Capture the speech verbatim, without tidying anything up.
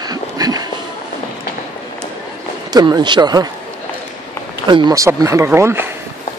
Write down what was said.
تم إنشائها عند مصب نهر الرون.